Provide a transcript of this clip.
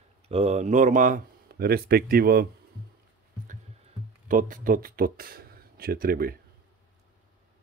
Norma respectivă, tot ce trebuie.